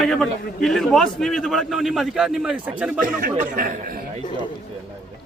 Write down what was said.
But ಇಲ್ಲಿನ boss ನೀವು ಇದು ಬಳಕ ನಾವು ನಿಮ್ಮ ಅಧಿಕಾರ, ನಿಮ್ಮ ಸೆಕ್ಷನ್ ಬಂದು ನಾವು ಕೊಡ್ಬೇಕಲ್ಲ. IT office ಎಲ್ಲ ಇದೆ.